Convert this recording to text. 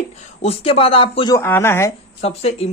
उसके बाद आपको जो आना है सबसे।